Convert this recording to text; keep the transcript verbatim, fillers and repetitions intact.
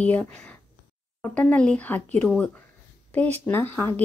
ಕಾಟನ್ನಲ್ಲಿ ಹಾಕಿರೋ ಪೇಸ್ಟ್ನ ಹಾಗೆ.